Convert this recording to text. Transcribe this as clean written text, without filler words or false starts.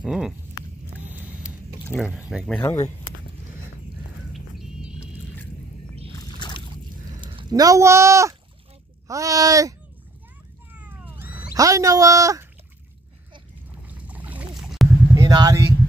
Make me hungry. Noah! Hi! Hi, Noah! Me and Adi.